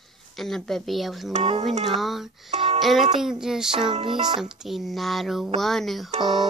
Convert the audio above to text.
And the baby, I was moving on. And I think there's something I don't wanna hold.